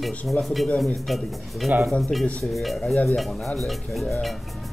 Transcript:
Porque si no la foto queda muy estática. Entonces es importante que haya diagonales, que haya.